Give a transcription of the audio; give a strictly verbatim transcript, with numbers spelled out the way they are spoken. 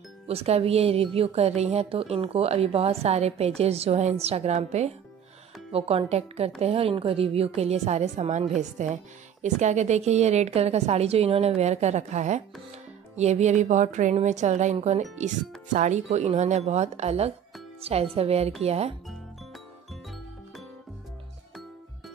उसका भी ये रिव्यू कर रही हैं। तो इनको अभी बहुत सारे पेजेस जो हैं इंस्टाग्राम पे वो कांटेक्ट करते हैं और इनको रिव्यू के लिए सारे सामान भेजते हैं। इसके आगे देखिए ये रेड कलर का साड़ी जो इन्होंने वेयर कर रखा है ये भी अभी बहुत ट्रेंड में चल रहा है। इनको इस साड़ी को इन्होंने बहुत अलग स्टाइल से वेयर किया है।